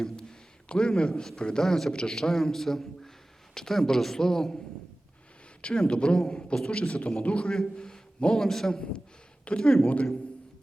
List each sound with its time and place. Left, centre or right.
0.0 s a sound: centre
1.4 s a man's voice: centre
1.6 s a man's voice: centre
5.9 s a man's voice: left
9.4 s a sound: left
9.6 s a man's voice: centre